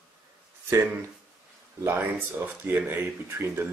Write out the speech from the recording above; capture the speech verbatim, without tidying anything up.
thin lines of D N A between the